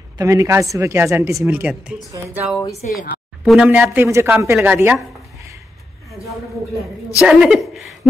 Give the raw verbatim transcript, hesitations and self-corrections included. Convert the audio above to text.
तो मैंने कहा आज सुबह की आज आंटी से मिल के आते। जाओ इसे। पूनम ने आते ही मुझे काम पे लगा दिया। चल।